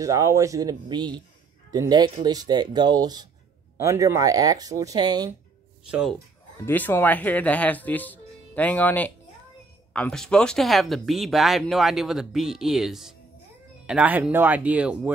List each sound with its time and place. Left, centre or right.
0.0 s speech: centre
6.6 s speech: centre